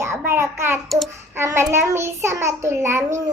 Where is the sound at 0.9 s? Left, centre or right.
Centre.